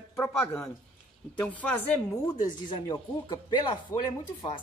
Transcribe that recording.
Propagando. Então fazer mudas de Zamioculca pela folha é muito fácil.